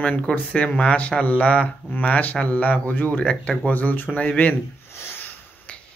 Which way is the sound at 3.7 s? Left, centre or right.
Left.